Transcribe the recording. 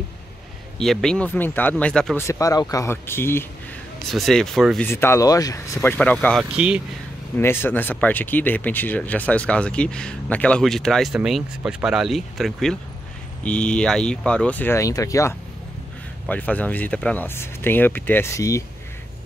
E é bem movimentado, mas dá pra você parar o carro aqui. Se você for visitar a loja, você pode parar o carro aqui, nessa parte aqui, de repente já sai os carros aqui. Naquela rua de trás também, você pode parar ali, tranquilo. E aí parou, você já entra aqui, ó. Pode fazer uma visita pra nós. Tem Up TSI.